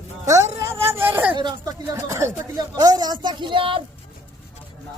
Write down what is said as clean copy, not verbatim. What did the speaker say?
আরে আরে আরে, রাস্তা ক্লিয়ার, রাস্তা ক্লিয়ার, রাস্তা ক্লিয়ার।